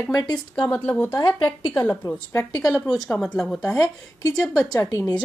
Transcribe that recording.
Pragmatist का मतलब होता है practical approach. Practical approach का मतलब होता है कि जब बच्चा टीनेजर